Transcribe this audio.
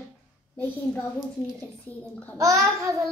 Making bubbles and you can see them coming. Olaf has a